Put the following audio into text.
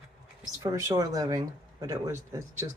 It's from Shore Living, but it's just